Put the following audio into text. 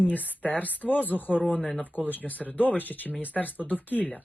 Міністерство з охорони навколишнього середовища чи Міністерство довкілля.